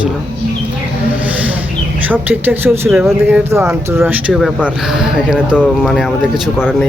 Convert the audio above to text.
সব ঠিকঠাক চলছিল। এবার থেকে তো আন্তঃরাষ্ট্রীয় ব্যাপার, এখানে তো মানে আমাদের কিছু করার নেই।